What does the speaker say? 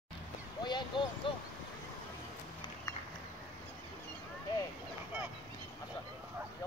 Go, yeah, go, go. Okay.